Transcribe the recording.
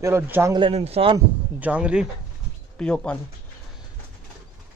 चलो जंगले इंसान जंगली पियो पानी।